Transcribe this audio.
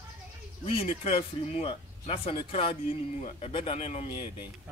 Woyi ne kra firi mu a, na sɛ ne kra deɛ nni mu a, ɛbɛdane nnome yɛ dɛn?